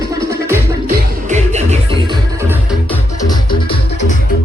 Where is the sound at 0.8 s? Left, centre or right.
Right.